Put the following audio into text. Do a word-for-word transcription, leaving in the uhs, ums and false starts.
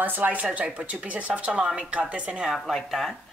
One slice left, so I put two pieces of salami, cut this in half like that.